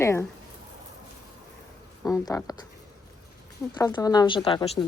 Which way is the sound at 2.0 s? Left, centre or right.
Centre.